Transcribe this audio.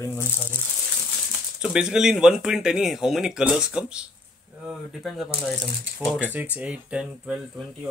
In one saree. So basically in one print, how many colors comes? Depends upon the item. 4, 6, 8, 10, 12, 20.